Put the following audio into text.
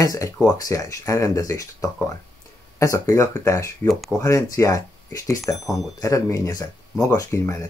Ez egy koaxiális elrendezést takar. Ez a kialakítás jobb koherenciát és tisztább hangot eredményezett magas kimenetelű.